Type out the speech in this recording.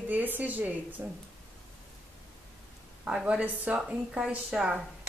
Desse jeito. Agora é só encaixar.